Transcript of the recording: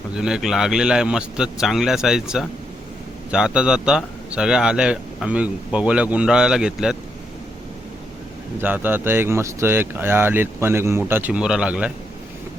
अजून एक लागलेला आहे मस्त चांगल्या साईजचा. जाता जाता सगळ्या आल्या, आम्ही पगोल्या गुंडाळायला घेतल्यात. जाता जाता एक मस्त एक या आलीत पण एक मोठा चिंबोरा लागलाय.